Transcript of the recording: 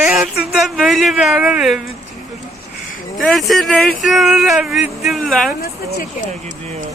Hayatımda böyle bir arabaya bindim. Gerçekten Range Rover'a bindim lan. Nasıl çekiyor?